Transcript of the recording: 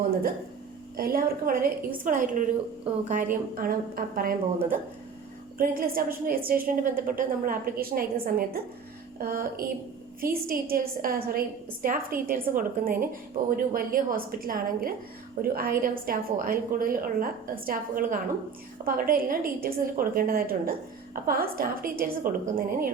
പോകുന്നത് എല്ലാവർക്കും വളരെ യൂസ്ഫുൾ ആയിട്ടുള്ളൊരു കാര്യം ആണ് പറയാൻ പോകുന്നത്. ക്ലിനിക്കൽ എസ്റ്റാബ്ലിഷ്മെൻറ്റ് രജിസ്ട്രേഷനുമായി ബന്ധപ്പെട്ട് നമ്മൾ ആപ്ലിക്കേഷൻ അയക്കുന്ന സമയത്ത് ഈ fees details, sorry, staff details കൊടുക്കുന്നതിന് ഇപ്പോൾ ഒരു വലിയ ഹോസ്പിറ്റലാണെങ്കിൽ ഒരു 1000 സ്റ്റാഫോ അതിൽ കൂടുതൽ ഉള്ള സ്റ്റാഫുകൾ കാണും. അപ്പോൾ അവരുടെ എല്ലാ ഡീറ്റെയിൽസ് ഇതിൽ കൊടുക്കേണ്ടതായിട്ടുണ്ട്. അപ്പോൾ ആ സ്റ്റാഫ് ഡീറ്റെയിൽസ് കൊടുക്കുന്നതിന്.